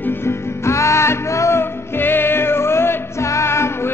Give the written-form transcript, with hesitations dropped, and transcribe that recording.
I don't care what time.